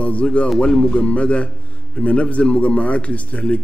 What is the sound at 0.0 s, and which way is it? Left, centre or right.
A man's voice, left.